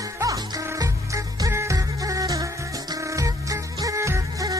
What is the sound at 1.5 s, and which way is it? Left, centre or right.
Music, right.